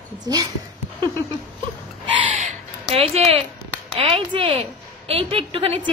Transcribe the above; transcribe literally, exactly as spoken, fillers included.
এই যে এই যে এইটা একটুখানি।